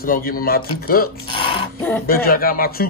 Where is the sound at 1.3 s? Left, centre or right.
Centre.